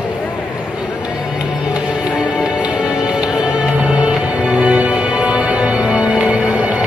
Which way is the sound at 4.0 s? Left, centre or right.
Right.